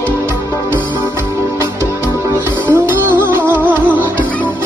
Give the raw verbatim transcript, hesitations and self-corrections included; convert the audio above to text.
Oh.